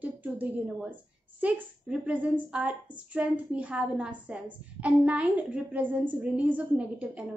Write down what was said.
To the universe. 6 represents our strength we have in ourselves, and 9 represents release of negative energy.